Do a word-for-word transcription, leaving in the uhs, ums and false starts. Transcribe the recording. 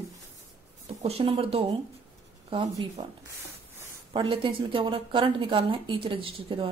तो question number दो का बी पार्ट पढ़ लेते हैं। इसमें क्या बोला, करंट निकालना है ईच रजिस्टर के द्वारा।